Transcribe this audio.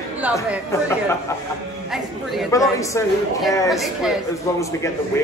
Love it. Brilliant. That's brilliant. But like you said, who cares? Who cares? As long as we get the win.